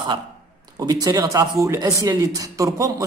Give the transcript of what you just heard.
وبالتالي غتعرفوا الأسئلة اللي تحط لكم.